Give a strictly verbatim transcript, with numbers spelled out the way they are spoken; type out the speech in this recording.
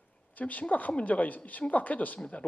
지금 심각한 문제가 심각해졌습니다.